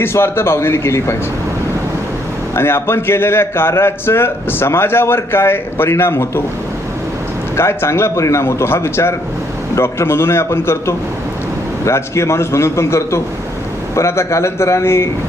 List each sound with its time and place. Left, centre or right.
0.0 s a man's voice: left
2.6 s a man's voice: left
7.5 s a man's voice: left